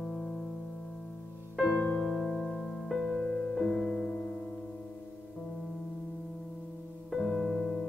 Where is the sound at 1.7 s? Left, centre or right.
Centre.